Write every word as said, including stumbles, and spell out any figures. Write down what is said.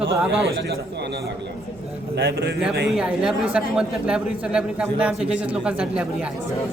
अभाव आहे. Library. Library आहे. लायब्ररीसाठी म्हणतात, लायब्ररीचं लायब्ररी काय नाही, आमच्या जजेस लोकांसाठी लायब्ररी आहे.